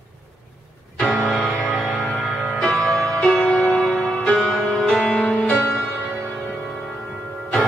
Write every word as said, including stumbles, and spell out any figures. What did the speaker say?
(no speech)